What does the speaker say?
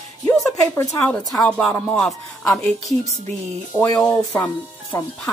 Use a paper towel to towel blot them off. It keeps the oil from